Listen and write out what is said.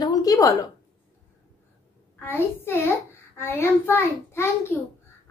তখন কি বলো? I say I am fine, thank you.